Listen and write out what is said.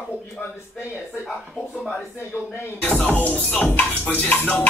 Hope you understand. Say, I hope somebody saying your name. Just a old soul, but just know.